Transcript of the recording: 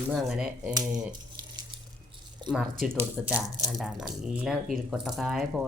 അങ്ങനെ മറിച്ചിട്ട് കൊടുത്തിട്ടാ. കണ്ട, നല്ല കിളിക്കൊട്ടക്കായ.